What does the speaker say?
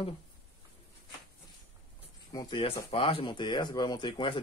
Montei essa parte, montei essa, agora montei com essa.